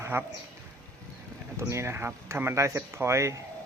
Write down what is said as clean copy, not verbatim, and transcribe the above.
ครับ ตรงนี้นะครับ ถ้ามันได้ set point